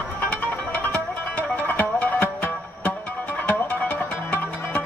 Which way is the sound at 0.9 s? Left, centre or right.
Left.